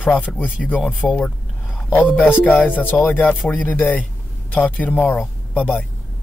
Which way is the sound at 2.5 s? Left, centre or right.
Centre.